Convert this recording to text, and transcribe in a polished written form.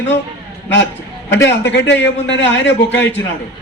నా అంటే అంతకంటే ఏముందని ఆయనే బొక్కా ఇచ్చినాడు.